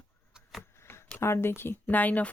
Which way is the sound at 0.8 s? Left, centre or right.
Left.